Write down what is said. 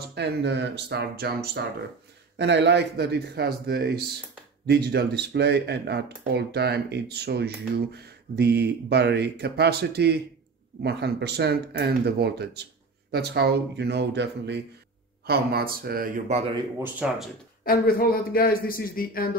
And start Jumpstarter. And I like that it has this digital display, and at all time it shows you the battery capacity, 100%, and the voltage. That's how you know definitely how much your battery was charged. And with all that, guys, this is the end.